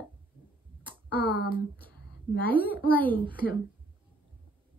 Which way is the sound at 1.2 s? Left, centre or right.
Left.